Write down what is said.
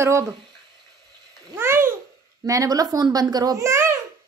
करो अब। नहीं। मैंने बोला फोन बंद करो अब। नहीं।